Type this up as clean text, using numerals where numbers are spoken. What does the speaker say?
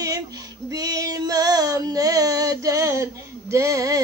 Bilmem neden.